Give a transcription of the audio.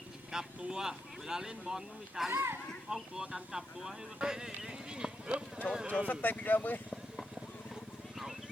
กลับตัว เวลาเล่นบอลต้องมีการคล่องตัวการกลับตัวให้ โชว์สเต็ปอีกแล้วมึง